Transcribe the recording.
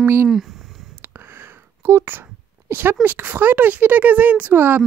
Minen. Gut, ich habe mich gefreut, euch wieder gesehen zu haben.